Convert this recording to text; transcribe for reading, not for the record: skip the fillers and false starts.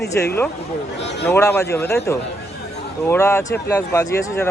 নিচে এগুলো না ওরা বাজি হবে, তাই তো? তো ওরা আছে প্লাস বাজি আছে, যারা।